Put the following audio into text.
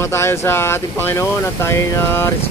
Tayo sa ating Panginoon at tayo na.